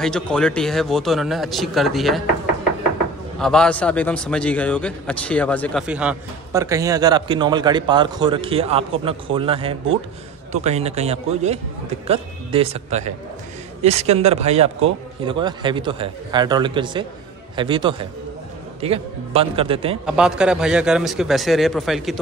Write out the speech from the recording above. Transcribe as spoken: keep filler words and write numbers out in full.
भाई जो क्वालिटी है वो तो उन्होंने अच्छी कर दी है। आवाज़ आप एकदम समझ ही गए होगे, अच्छी आवाज़ है काफ़ी। हाँ, पर कहीं अगर आपकी नॉर्मल गाड़ी पार्क हो रखी है, आपको अपना खोलना है बूट, तो कहीं ना कहीं आपको ये दिक्कत दे सकता है। इसके अंदर भाई आपको ये देखो यार, हैवी तो है, हाइड्रोलिक की वजह से हैवी तो है, ठीक है, बंद कर देते हैं। अब बात करें भाई अगर हम इसके वैसे रेयर प्रोफाइल की, तो।